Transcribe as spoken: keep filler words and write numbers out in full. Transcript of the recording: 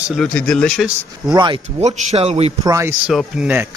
Absolutely delicious. Right, what shall we price up next?